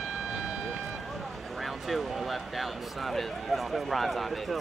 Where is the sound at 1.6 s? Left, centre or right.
Centre.